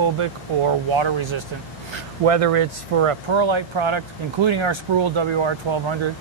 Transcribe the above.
Or water resistant, whether it's for a perlite product, including our Spruill WR1200,